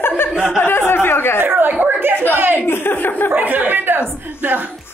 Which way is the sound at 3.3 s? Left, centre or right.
Right.